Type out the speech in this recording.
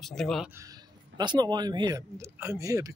And things like that. That's not why I'm here. I'm here because